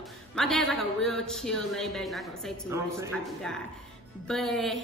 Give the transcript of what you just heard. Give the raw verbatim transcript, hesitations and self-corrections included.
My dad's like a real chill, laid back, not gonna say too much type of guy. But.